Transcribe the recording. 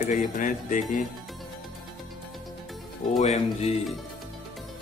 गई है फ्रेंड्स, देखिए OMG।